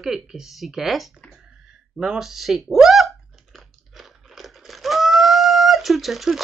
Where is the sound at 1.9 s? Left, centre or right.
Centre.